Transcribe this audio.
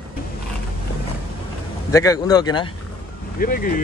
ಜಗ್ಗ ಒಂದು ಓಕೆನಾ?